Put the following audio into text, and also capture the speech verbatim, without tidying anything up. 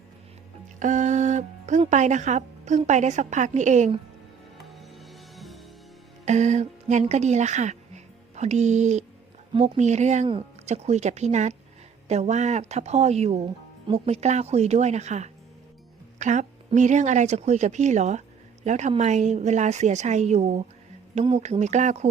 เออเพิ่งไปนะครับ เพิ่งไปได้สักพักนี่เอง เออ งั้นก็ดีละค่ะ พอดีมุกมีเรื่องจะคุยกับพี่นัท แต่ว่าถ้าพ่ออยู่มุกไม่กล้าคุยด้วยนะคะ ครับ มีเรื่องอะไรจะคุยกับพี่เหรอ แล้วทำไมเวลาเสียชัยอยู่ น้องมุกถึงไม่กล้าคุย